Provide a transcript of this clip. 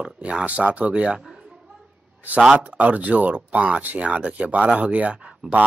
यहाँ 7 हो गया, 7 और जोड़ 5 यहाँ देखिए 12 हो गया।